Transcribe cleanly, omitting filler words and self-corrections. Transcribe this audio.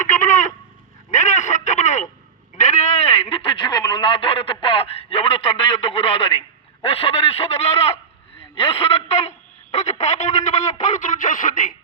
మార్గమును, నేనే సత్యమును, నేనే నిత్య జీవమును, నా ద్వారా తప్ప ఎవడు తండ్రి యొద్దకు రాడని. ఓ సోదరి సోదరులారా, యేసు రక్తం ప్రతి పాపం నుండి మనల్ని పవిత్రులు చేస్తుంది.